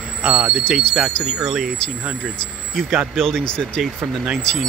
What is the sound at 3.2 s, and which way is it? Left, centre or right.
Speech, centre.